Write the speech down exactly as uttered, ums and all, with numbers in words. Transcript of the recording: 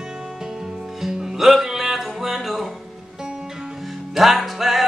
I'm looking out the window, not a cloud.